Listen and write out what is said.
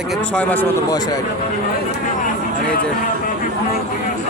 থেকে 6 মাসের মতো বয়সের আইডিয়া। আর এই যে।